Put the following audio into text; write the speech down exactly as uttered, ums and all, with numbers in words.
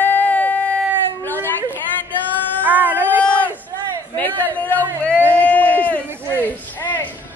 Blow that candle. All right, let me make a wish. Make a little wish. Let me make a wish. Hey.